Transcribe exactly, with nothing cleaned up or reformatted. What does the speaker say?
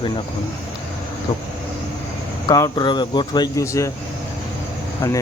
નાખવાનું. તો કાઉન્ટર હવે ગોઠવાઈ ગયું છે અને.